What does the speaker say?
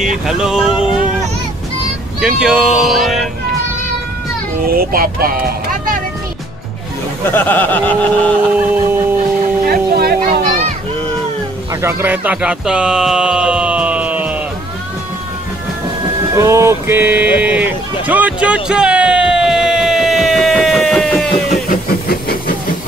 Halo. Kyun Kyun. Oh, Papa. Oh. Ada kereta datang. Oke. Cucu.